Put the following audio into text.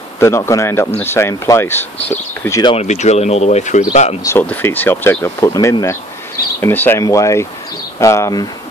They're not going to end up in the same place, because you don't want to be drilling all the way through the batten, so it defeats the object of putting them in there. In the same way,